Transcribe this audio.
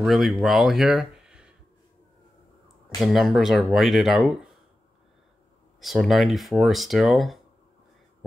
Really well here. The numbers are whited out. So 94 still.